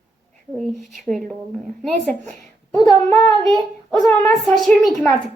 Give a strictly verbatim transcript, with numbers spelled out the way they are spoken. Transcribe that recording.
Şöyle hiç belli olmuyor. Neyse. Bu da mavi. O zaman ben saçlarımı yıkayayım artık.